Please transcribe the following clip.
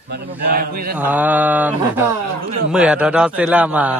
Me to do se la ma.